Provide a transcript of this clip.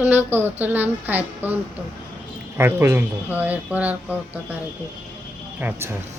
করছিলাম 5 পর্যন্ত। 5 পর্যন্ত। হয়, এরপর আর করতে পারিনি। আচ্ছা।